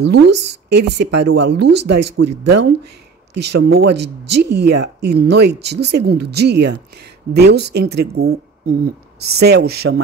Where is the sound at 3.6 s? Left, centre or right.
Right.